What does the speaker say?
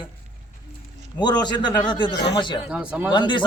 3 ವರ್ಷದಿಂದ ನಡೆದಿದ್ದು ಸಮಸ್ಯೆ. ಒಂದ್ ದಿವಸ.